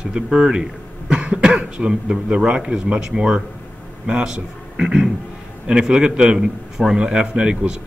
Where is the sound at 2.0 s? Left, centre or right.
Centre.